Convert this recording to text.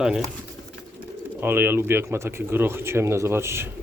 Nie? Ale ja lubię, jak ma takie grochy ciemne, zobaczcie.